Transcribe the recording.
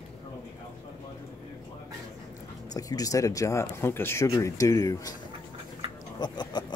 It's like you just ate a giant hunk of sugary doo-doo.